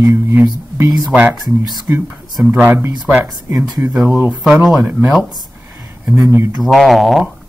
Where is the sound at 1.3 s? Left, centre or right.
Right.